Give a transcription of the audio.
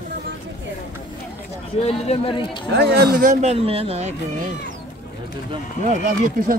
Şu 50'den beri. Hey 50'den benim yani. Yok, 70'den.